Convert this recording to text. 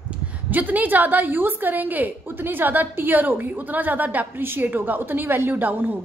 जितनी ज्यादा यूज करेंगे उतनी ज्यादा टीयर होगी, उतना ज्यादा डेप्रिशिएट होगा, उतनी वैल्यू डाउन होगी।